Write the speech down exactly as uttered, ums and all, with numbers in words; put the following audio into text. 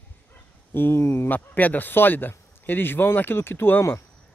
em uma pedra sólida, eles vão naquilo que tu ama.